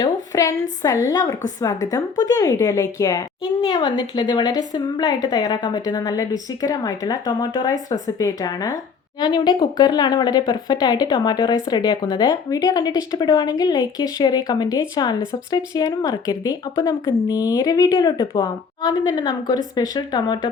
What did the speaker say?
Hello friends, എല്ലാവർക്കും സ്വാഗതം പുതിയ വീഡിയോയിലേക്ക്. ഇന്ന് ഞാൻ വന്നിട്ടുള്ളത് വളരെ സിമ്പിളായിട്ട് തയ്യാറാക്കാൻ പറ്റുന്ന നല്ല രുചികരമായിട്ടുള്ള tomato rice recipe ആയിട്ടാണ്. ഞാനിവിടെ കുക്കറിലാണ് വളരെ പെർഫെക്റ്റ് ആയിട്ട് ടൊമാറ്റോ റൈസ് റെഡിയാക്കുന്നത്. വീഡിയോ കണ്ടിട്ട് ഇഷ്ടപ്പെടുവാണെങ്കിൽ ലൈക്ക് ചെയ്യുക, ഷെയർ ചെയ്യുക, കമൻറ്റ് ചെയ്യുക, ചാനൽ സബ്സ്ക്രൈബ് ചെയ്യാനും മറക്കരുത്. അപ്പോൾ നമുക്ക് നേരെ വീഡിയോയിലോട്ട് പോവാം. ആദ്യം തന്നെ നമുക്കൊരു സ്പെഷ്യൽ ടൊമാറ്റോ